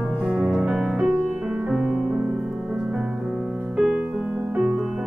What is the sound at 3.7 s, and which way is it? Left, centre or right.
Music, centre.